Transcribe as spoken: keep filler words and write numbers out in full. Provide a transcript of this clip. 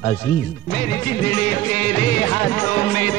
अजीज। मेरी जिंदड़ी तेरे हाथों में।